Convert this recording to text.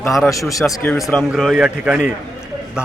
धाराशिव शासकीय विश्रामगृह या ठिकाणी.